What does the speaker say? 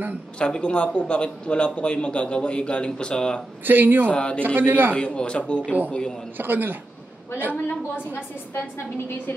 Sabi ko nga po, bakit wala po kayo magagawa? Eh, galing po sa Sa inyo, sa delivery kanila. Po yung, oh, sa booking po yung ano. Sa kanila. Wala man lang bossing assistance na binigay sila.